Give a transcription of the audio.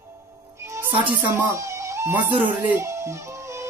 60 सम्म मजदुरहरूले।